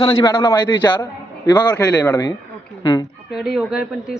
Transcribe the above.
मॅडमला माहिती विचार, विभागावर खेळली आहे मॅडम ही. ओके. आपल्याकडे योगा आहे, पण ती.